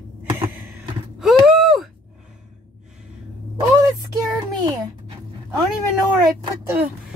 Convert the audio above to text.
Whoo! Oh, that scared me. I don't even know where I put the...